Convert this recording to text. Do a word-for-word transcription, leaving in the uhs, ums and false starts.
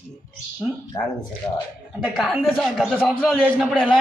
ఉం? కాంగ్రెస్ కావాలి. అంటే కాంగ్రెస్ గత సంవత్సరాలు చేసినప్పుడు ఎలా?